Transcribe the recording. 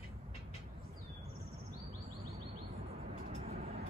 (no speech)